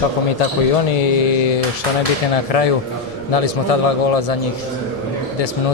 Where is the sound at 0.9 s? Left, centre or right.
Left.